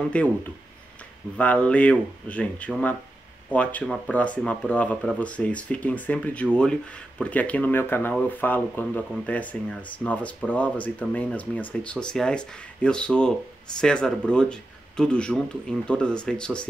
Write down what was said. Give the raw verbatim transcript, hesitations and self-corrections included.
Conteúdo. Valeu, gente! Uma ótima próxima prova para vocês. Fiquem sempre de olho, porque aqui no meu canal eu falo quando acontecem as novas provas e também nas minhas redes sociais. Eu sou César Brode, tudo junto em todas as redes sociais.